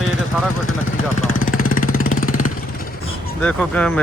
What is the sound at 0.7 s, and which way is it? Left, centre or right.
Vehicle, left.